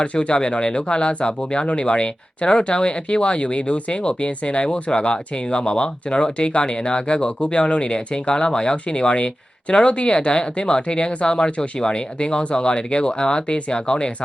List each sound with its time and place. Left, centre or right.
0.0 s speech: left